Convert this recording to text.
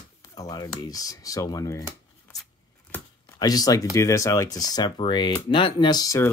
a lot of these. So when I just like to do this, I like to separate, not necessarily.